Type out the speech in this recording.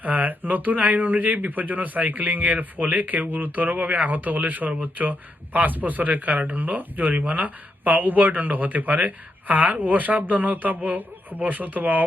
নতুন আইন অনুযায়ী বিপজ্জনক সাইক্লিংয়ের ফলে কেউ গুরুতরভাবে আহত হলে সর্বোচ্চ 5 বছরের কারাদণ্ড, জরিমানা বা উভয় দণ্ড হতে পারে। আর অসাবধানতা বশত বা